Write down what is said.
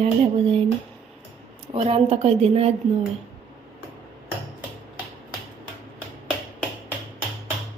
હાલે બધા એની. ઓરાન તો કઈ દેના જ ન હોય.